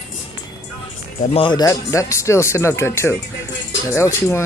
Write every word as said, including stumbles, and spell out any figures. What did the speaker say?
That mo that that's still sitting up there too. That L T one.